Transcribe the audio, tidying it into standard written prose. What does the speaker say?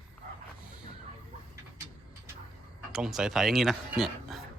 ต้องใสๆอย่างนี้นะเนี่ย